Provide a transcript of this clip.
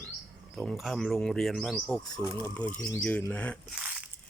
ตรงข้ามโรงเรียนบ้านโคกสูงอำเภอเชียงยืนนะฮะ